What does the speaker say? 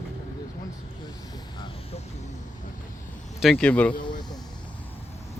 There's one security there. Talk to him. Thank you, bro. You're welcome.